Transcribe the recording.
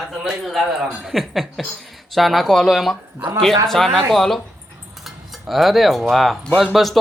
તો લઈને જ આવે રામભાઈ. શા નાખો હાલો એમાં. કે શા નાખો હાલો. અરે વાહ, બસ બસ તો.